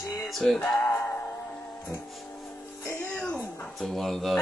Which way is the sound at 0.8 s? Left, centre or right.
Left.